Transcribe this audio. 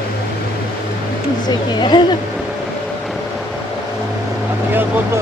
Não sei quem era. Aqui é.